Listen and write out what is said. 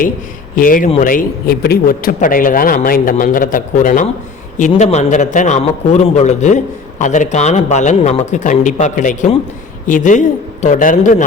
7 முறை இப்படி ஒற்றைப்படையில் தான் நாம் இந்த மந்திரத்தை கூறணும். இந்த மந்திரத்தை நாம் கூறும் பொழுது அதற்கான பலன் நமக்கு கண்டிப்பாக கிடைக்கும். இது தொடர்ந்து.